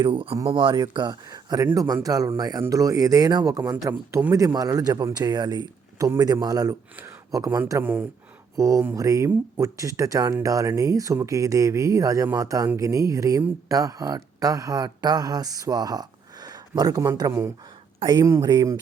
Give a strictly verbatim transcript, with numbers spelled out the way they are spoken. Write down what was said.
మీరు అమ్మవారి యొక్క రెండు మంత్రాలు ఉన్నాయి. అందులో ఏదైనా ఒక మంత్రం తొమ్మిది మాలలు జపం చేయాలి. తొమ్మిది మాలలు. ఒక మంత్రము ఓం హ్రీం ఉచ్చిష్ట చాండాలిని సుముఖీదేవి రాజమాతాంగిని హ్రీం టహ టహ టహ స్వాహ. మరొక మంత్రము ఐం హ్రీం.